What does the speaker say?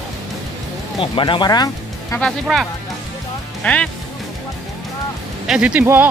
Oh, bandang barang. Ngatasi, Pra. Eh? Ditimbo.